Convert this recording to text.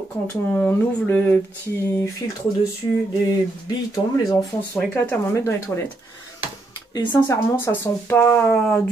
Quand on ouvre le petit filtre au-dessus, les billes tombent, les enfants se sont éclatés à m'en mettre dans les toilettes. Et sincèrement, ça sent pas.